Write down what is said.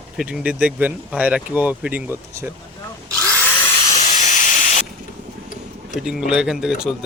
ফিটিংটি দেখবেন ভাইরা কীভাবে ফিটিং করতেছে। ফিটিংগুলো এখান থেকে চলতে।